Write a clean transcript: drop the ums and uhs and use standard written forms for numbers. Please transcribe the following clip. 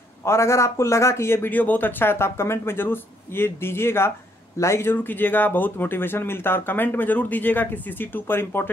और अगर आपको लगा कि ये वीडियो बहुत अच्छा है तो आप कमेंट में जरूर ये दीजिएगा, लाइक जरूर कीजिएगा, बहुत मोटिवेशन मिलता है। और कमेंट में जरूर दीजिएगा कि CC2 पर इंपॉर्टेंट।